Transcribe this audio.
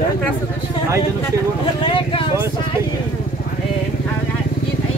Ainda não chegou não. Só essas coisinhas. É.